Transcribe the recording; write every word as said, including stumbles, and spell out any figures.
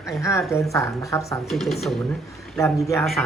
ไอ ห้า Gen สาม นะครับ สามสี่เจ็ดศูนย์ แรม ดี ดี อาร์ สาม